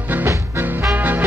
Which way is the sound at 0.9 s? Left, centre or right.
Right.